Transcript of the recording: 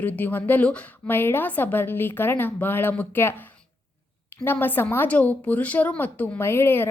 ಅಭಿವೃದ್ಧಿ ಹೊಂದಲು ಮಹಿಳಾ ಸಬಲೀಕರಣ ಬಹಳ ಮುಖ್ಯ. ನಮ್ಮ ಸಮಾಜವು ಪುರುಷರು ಮತ್ತು ಮಹಿಳೆಯರ.